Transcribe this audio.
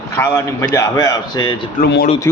ખાવાની મજા હવે આવશે. જેટલું મોડું થયું.